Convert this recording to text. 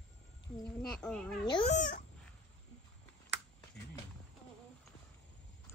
Unu.